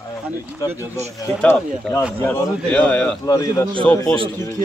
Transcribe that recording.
Hani Kitap yazarı. Kitap. Yaz, yaz. Ya, ya. So post.